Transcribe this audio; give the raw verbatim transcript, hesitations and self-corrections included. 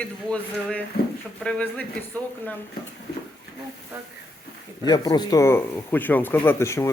Підвозили, щоб привезли пісок нам. Ну, так. І Я працюємо. Просто хочу вам сказати, що ми.